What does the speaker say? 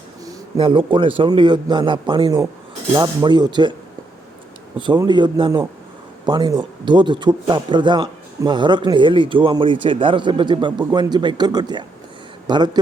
લોકોને સૌની યોજનાના પાણીનો લાભ મળ્યો છે. સૌની યોજનાનો પાણીનો ધોધ છૂટતા પ્રજામાં હરખની હેલી જોવા મળી છે. ધારાસભ્ય શ્રી ભગવાનજીભાઈ કરગઠિયા, ભારતીય.